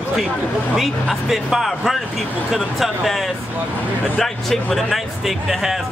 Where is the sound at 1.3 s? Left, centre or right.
Centre.